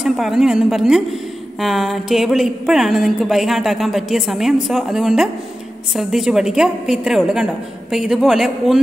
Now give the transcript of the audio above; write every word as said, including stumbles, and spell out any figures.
പറഞ്ഞു എന്നും പറഞ്ഞ് ടേബിൾ ഇപ്പോഴാണ് നിങ്ങൾക്ക് ബൈഹാർട്ടാക്കാൻ പറ്റിയ സമയം. സോ അതുകൊണ്ട് ശ്രദ്ധിച്ചു പഠിക്കുക. അപ്പോൾ ഇത്രയേ ഉള്ളൂ, കണ്ടോ. അപ്പോൾ ഇതുപോലെ ഒന്ന്.